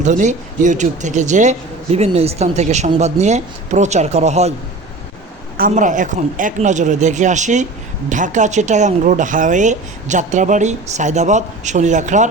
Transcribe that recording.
ধ্বনি ইউটিউব থেকে যে বিভিন্ন স্থান থেকে সংবাদ নিয়ে প্রচার করা হয়। আমরা এখন এক নজরে দেখে আসি ঢাকা চিটাগাং রোড হাইওয়ে যাত্রাবাড়ি সায়দাবাদ শনির আখড়ার।